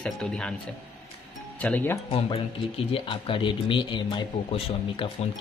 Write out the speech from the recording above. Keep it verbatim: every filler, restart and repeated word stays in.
सकते हो ध्यान से। चल गया, home button click कीजिए, आपका Redmi, M आई, Poco, Xiaomi का फ़ोन।